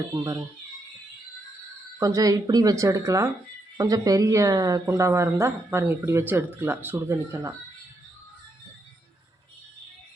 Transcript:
இருக்கும் பாருங்கள். கொஞ்சம் இப்படி வச்சு எடுக்கலாம். கொஞ்சம் பெரிய குண்டாவாக இருந்தால் பாருங்கள் இப்படி வச்சு எடுத்துக்கலாம் சுடுதண்ணிக்கெல்லாம்.